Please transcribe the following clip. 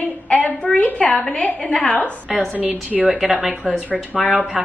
Every cabinet in the house. I also need to get up my clothes for tomorrow, pack